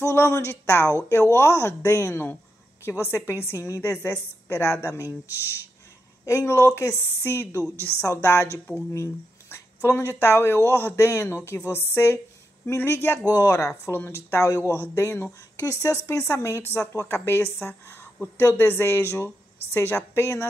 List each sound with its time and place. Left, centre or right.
0.0 s speech: left
6.2 s speech: left
13.3 s speech: left
13.9 s speech: left